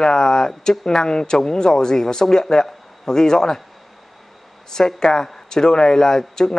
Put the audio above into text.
Là chức năng chống rò rỉ và sốc điện đây ạ. Nó ghi rõ này. Set K. Chế độ này là chức năng.